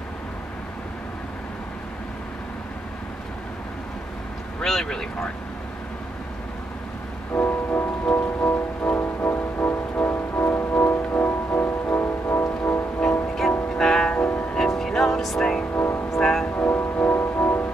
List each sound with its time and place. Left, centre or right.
4.6 s speech: centre
7.3 s music: left
13.7 s music: centre
14.1 s music: left
14.5 s music: centre
15.7 s vehicle: left
16.2 s vehicle: centre
16.4 s music: left